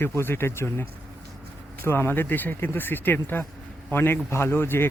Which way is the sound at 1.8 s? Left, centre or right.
Left.